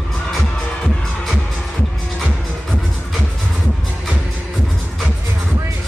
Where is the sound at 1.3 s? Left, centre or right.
Centre.